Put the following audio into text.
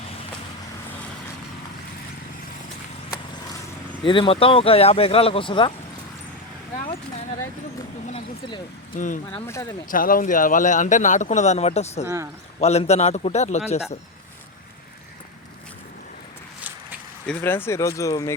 ఇది మొత్తం ఒక 50 ఎకరాలకు వస్తుందా? రావచ్చు నాయన, రైతులు గుర్తు, మన గుర్తులేవు, మన అమ్మటమే. చాలా ఉంది. వాళ్ళ అంటే నాటుకున్న దాన్ని బట్టి వస్తుంది. వాళ్ళు ఎంత నాటుకుంటే అట్లా వచ్చేస్తుంది. ఇది ఫ్రెండ్స్ ఈరోజు మీ.